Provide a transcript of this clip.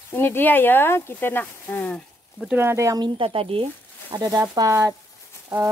Ini dia ya, kita nak, kebetulan ada yang minta tadi, ada dapat.